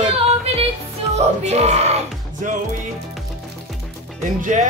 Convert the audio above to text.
Open it so bad. Zoe and Jack.